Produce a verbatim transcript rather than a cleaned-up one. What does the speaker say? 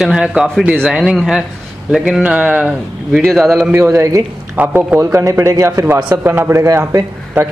है, काफ़ी डिज़ाइनिंग है, लेकिन वीडियो ज़्यादा लंबी हो जाएगी, आपको कॉल करनी पड़ेगी या फिर व्हाट्सअप करना पड़ेगा यहाँ पे, ताकि।